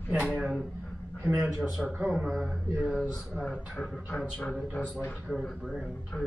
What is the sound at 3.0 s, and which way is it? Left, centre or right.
Speech, left.